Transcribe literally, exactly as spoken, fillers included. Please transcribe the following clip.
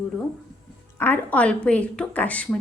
গুঁড়ো আর অল্প একটু কাশ্মীরি।